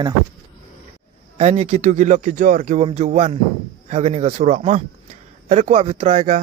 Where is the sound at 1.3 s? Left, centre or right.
Right.